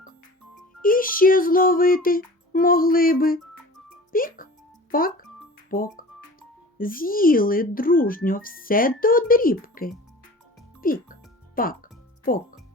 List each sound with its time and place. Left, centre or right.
0.8 s speech: centre
10.8 s music: centre
12.2 s speech: centre